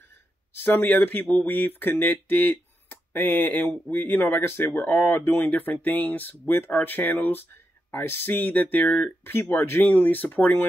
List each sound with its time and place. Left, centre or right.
0.6 s speech: left